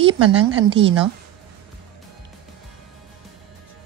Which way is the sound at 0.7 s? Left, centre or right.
Centre.